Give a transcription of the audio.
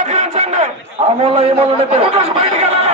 ఆ మూల ఈ మూల. బయటికి వెళ్ళాలి.